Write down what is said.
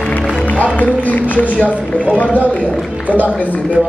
ამ ტრიუკი შენ შეასრულე, ხო მართალია? ცოტა ხნის წინ მე.